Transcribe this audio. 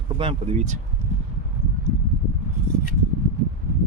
Проблем, подивіться.